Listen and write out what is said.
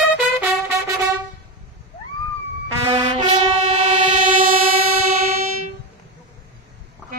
(no speech)